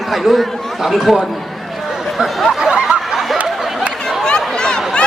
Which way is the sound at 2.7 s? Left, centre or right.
Right.